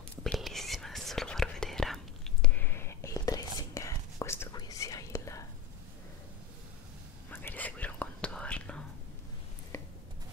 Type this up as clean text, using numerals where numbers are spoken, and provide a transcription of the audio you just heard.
Bellissimo, adesso lo farò vedere. E il tracing è questo qui, sia il magari seguire un contorno.